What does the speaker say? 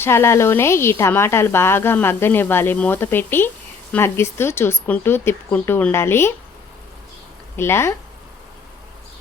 మసాలాలోనే ఈ టమాటాలు బాగా మగ్గనివ్వాలి. మూత పెట్టి మగ్గిస్తూ చూసుకుంటూ తిప్పుకుంటూ ఉండాలి ఇలా.